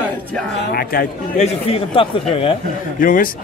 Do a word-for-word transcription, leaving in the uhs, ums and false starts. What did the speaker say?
Ja, kijk, deze vierentachtiger, hè? Jongens.